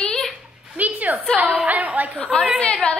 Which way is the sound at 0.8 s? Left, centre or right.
Right.